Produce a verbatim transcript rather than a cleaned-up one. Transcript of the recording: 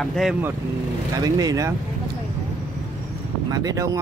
Làm thêm một cái bánh mì nữa. Mà biết đâu ngon.